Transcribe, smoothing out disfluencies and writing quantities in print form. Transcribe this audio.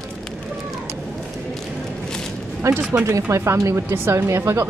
I'm just wondering if my family would disown me if I got